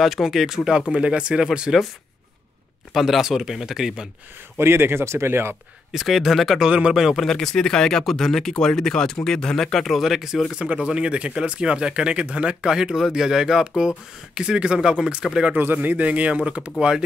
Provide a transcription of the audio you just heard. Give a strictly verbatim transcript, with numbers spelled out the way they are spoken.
आज कहूँ कि एक सूट आपको मिलेगा सिर्फ और सिर्फ पंद्रह सौ रुपये में तकरीबन। और ये देखें सबसे पहले आप इसका ये धनक का ट्राउज़र उमर भाई ओपन करके इसलिए दिखाया कि आपको धनक की क्वालिटी दिखा चुका हूँ कि ये धनक का ट्राउज़र है, किसी और किस्म का ट्राउज़र नहीं है। देखें कलर्स की आप चेक करें कि धनक का ही ट्राउज़र दिया जाएगा आपको, किसी भी किस्म का आपको मिक्स कपड़े का ट्राउज़र नहीं देंगे हम। और क्वालिटी।